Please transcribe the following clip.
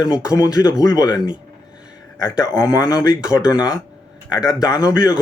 মুখ্যমন্ত্রী তো ভুল বলেননি, একটা অমানবিক ঘটনা, একটা দানবীয়।